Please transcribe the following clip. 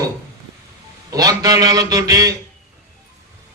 వాగ్దానాలతోటి.